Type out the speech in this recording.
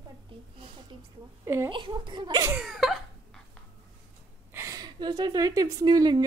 पट्टी, मैं टिप्स दूं। रस्ता थोड़ी टिप्स नहीं मिलेंगे।